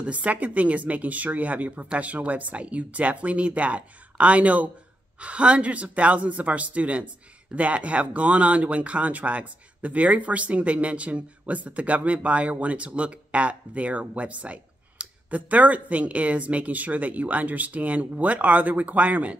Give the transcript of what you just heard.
The second thing is making sure you have your professional website. You definitely need that. I know hundreds of thousands of our students that have gone on to win contracts. The very first thing they mentioned was that the government buyer wanted to look at their website. The third thing is making sure that you understand what are the requirements.